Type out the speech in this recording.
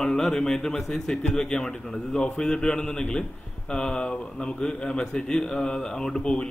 Reminder message set ചെയ്ത് വെക്കാൻ വേണ്ടിയിട്ടുണ്ട്. ഇത് ഓഫ് ചെയ്തിട്ടുകയാണെന്നുണ്ടെങ്കിൽ നമുക്ക് മെസ്സേജ് അങ്ങോട്ട് പോവില്ല.